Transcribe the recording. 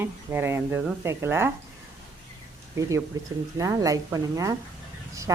வேறு எந்த இதுவும் சேர்க்கலை. வீடியோ பிடிச்சிருந்துச்சின்னா லைக் பண்ணுங்கள்.